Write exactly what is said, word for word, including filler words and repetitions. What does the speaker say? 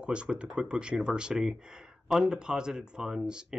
With the QuickBooks University, undeposited funds.